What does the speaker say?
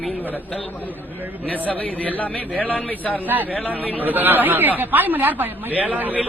மீன் வளர்த்தல், நெசவு, இது எல்லாமே வேளாண்மை சார்ந்த வேளாண்மையில்.